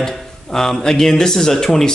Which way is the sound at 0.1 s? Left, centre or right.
Centre.